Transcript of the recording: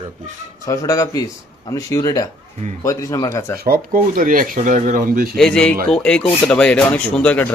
Piece. 600 টাকা piece. আপনি sure এটা? 35 নম্বর খাঁচা। সব কবুতরই 100 টাকা করে এখন বেশি। এই যে এই কবুতরটা ভাই, এটা অনেক সুন্দর একটা।